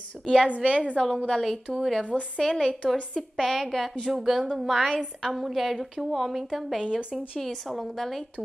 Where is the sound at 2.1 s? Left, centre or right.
Left.